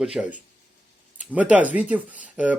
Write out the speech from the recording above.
Вибачаюсь. Мета звітів.